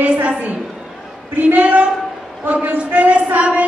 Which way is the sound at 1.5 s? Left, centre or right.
Right.